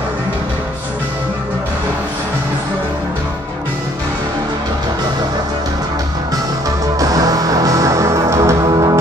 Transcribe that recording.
(no speech)